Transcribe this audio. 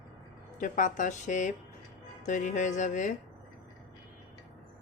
পাতার শেপ তৈরি হয়ে যাবে।